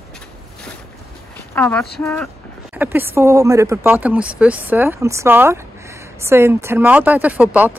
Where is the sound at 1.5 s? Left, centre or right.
Centre.